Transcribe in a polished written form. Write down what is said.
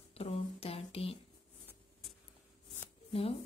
root 13. Now